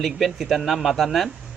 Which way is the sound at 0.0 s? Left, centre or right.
Centre.